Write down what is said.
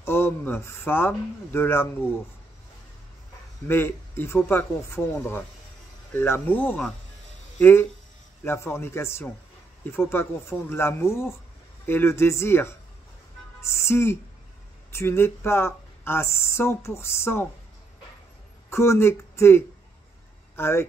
Homme-femme de l'amour. Mais il ne faut pas confondre l'amour et la fornication. Il ne faut pas confondre l'amour et le désir. Si tu n'es pas à 100% connecté avec